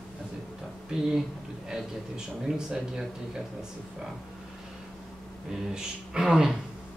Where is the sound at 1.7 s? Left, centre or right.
Centre.